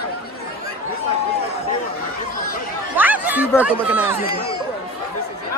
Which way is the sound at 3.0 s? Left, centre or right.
Centre.